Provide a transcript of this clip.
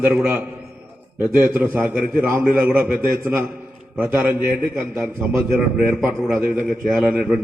అందరూ కూడా పెద్ద ఎత్తున సహకరించి రామ్లీలా కూడా పెద్ద ఎత్తున ప్రచారం చేయండి. కానీ దానికి సంబంధించినటువంటి ఏర్పాట్లు కూడా అదేవిధంగా చేయాలనేటువంటి.